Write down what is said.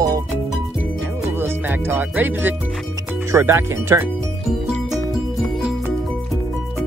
And a little bit of smack talk. Ready, position. Troy, backhand, turn.